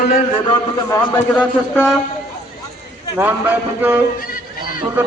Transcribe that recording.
রেদওয়ান থেকে মোহন ভাইকে দেওয়ার চেষ্টা, মোহন ভাই থেকে সুন্দর।